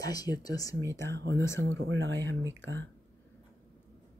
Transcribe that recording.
다시 여쭙습니다. 어느 성으로 올라가야 합니까?